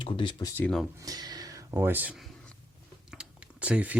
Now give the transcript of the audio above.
Кудись постійно. Ось. Цей фільм.